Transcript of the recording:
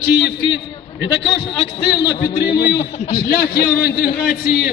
Макіївки і також активно підтримую шлях євроінтеграції.